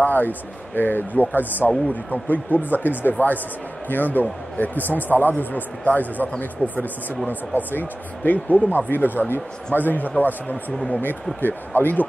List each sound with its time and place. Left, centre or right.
0.0 s speech: left